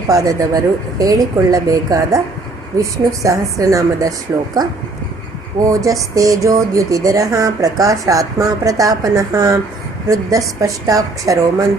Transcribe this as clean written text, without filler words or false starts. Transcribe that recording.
ಪಾದದವರು ಹೇಳಿಕೊಳ್ಳಬೇಕಾದ ವಿಷ್ಣು ಸಹಸ್ರನಾಮದ ಶ್ಲೋಕ. ಓಜಸ್ತೇಜೋದ್ಯುತಿಧರಃ ಪ್ರಕಾಶಾತ್ಮ ಪ್ರತಾಪನಃ ವೃದ್ಧಸ್ಪಷ್ಟಾಕ್ಷರೋ.